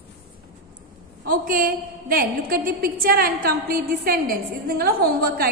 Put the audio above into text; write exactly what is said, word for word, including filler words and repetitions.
Okay, then look at the picture and complete the sentence. ഇത് നിങ്ങൾ homework.